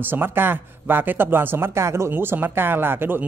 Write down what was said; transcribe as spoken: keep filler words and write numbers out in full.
Smart Car. Và cái tập đoàn Smart Car, cái đội ngũ Smart Car là cái đội